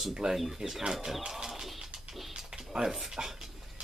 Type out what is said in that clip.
Playing his character. I've.